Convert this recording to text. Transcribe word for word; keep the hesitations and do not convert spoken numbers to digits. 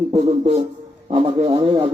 পর্যন্ত আমাকে অনেক।